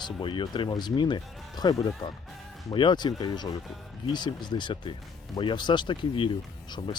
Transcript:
Собою і отримав зміни, то хай буде так. Моя оцінка Їжовіку 8 з 10. Бо я все ж таки вірю, що ми